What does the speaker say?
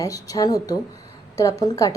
Mash छान होतो. तर आपण काटा.